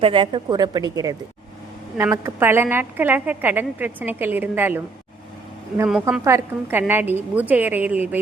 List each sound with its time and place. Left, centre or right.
0.0 s a woman's voice: right; by 8.2 s centre